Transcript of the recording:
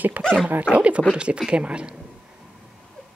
Slik på kameraet. Jo, det er forbudt at slikke på kameraet.